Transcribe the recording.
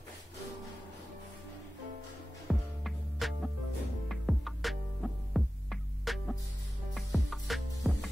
(no speech)